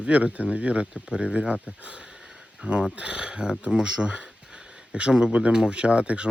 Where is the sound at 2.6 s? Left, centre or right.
Right.